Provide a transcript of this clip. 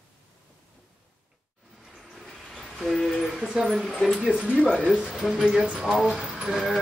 Christian, wenn dir es lieber ist, können wir jetzt auch.